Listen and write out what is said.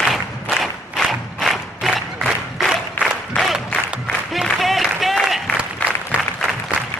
3, 2, 1, più forte!